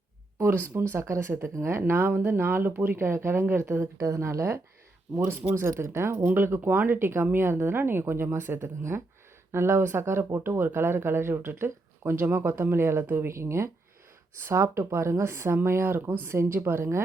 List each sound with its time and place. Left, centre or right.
0.4 s speech: right
3.9 s speech: right
5.3 s speech: right